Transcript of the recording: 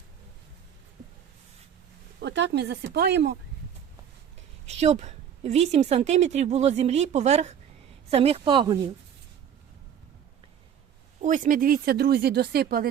Отак ми засипаємо, щоб 8 сантиметрів було землі поверх самих пагонів. Ось ми, дивіться, друзі, досипали.